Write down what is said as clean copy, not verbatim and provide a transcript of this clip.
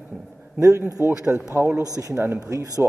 Nirgendwo stellt Paulus sich in einem Brief so